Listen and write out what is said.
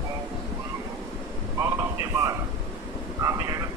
और उसके बाद आपने क्या।